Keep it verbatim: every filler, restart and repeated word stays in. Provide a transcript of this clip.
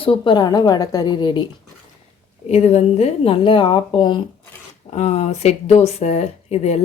சூப்பரான வடைக்கறி ரெடி. இது வந்து நல்ல ஆப்பம், செட் தோசை, இது.